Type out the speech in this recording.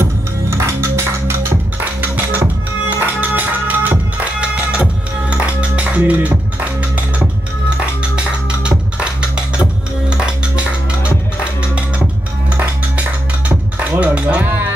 Oh là là.